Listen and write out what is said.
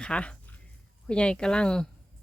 ค่ะ พ่อใหญ่กำลัง